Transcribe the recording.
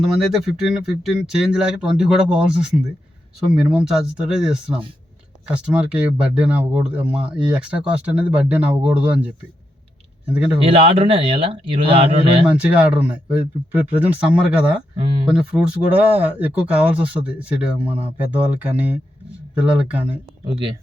కొంతమంది అయితే 15 15 చేంజ్ లేక 20 కూడా పోవాల్సి వస్తుంది. So minimum charge తోటే చేస్తున్నాం. కస్టమర్కి బర్డెన్ అవ్వకూడదు అమ్మా, ఈ ఎక్స్ట్రా కాస్ట్ అనేది బర్డెన్ అవ్వకూడదు అని చెప్పి. ఎందుకంటే ఇలా ఆర్డర్ ఉన్నాయా? ఎలా ఈ రోజు ఆర్డర్ ఈరోజు మంచిగా ఆర్డర్ ఉన్నాయి. ఇప్పుడు ప్రజెంట్ సమ్మర్ కదా, కొంచెం ఫ్రూట్స్ కూడా ఎక్కువ కావాల్సి వస్తుంది మన పెద్దవాళ్ళకి కానీ పిల్లలకి కానీ. ఓకే.